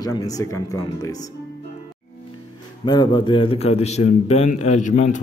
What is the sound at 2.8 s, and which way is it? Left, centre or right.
A man's voice, centre.